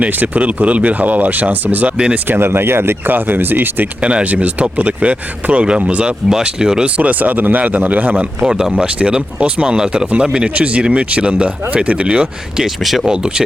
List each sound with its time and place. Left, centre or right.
0.0 s speech: right
2.4 s speech: right
4.0 s speech: right
6.8 s speech: right
8.4 s speech: centre
12.6 s speech: centre
13.1 s speech: centre